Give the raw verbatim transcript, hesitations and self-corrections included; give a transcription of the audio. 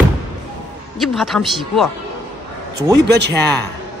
你不怕烫屁股？坐又不要钱。